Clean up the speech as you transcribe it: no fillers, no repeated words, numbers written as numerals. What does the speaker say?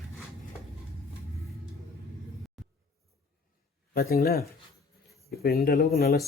பார்த்தீங்களா? இப்போ இந்த அளவுக்கு நல்லா.